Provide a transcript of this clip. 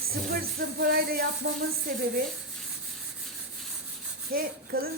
Sıfır zımparayla yapmamın sebebi kalın.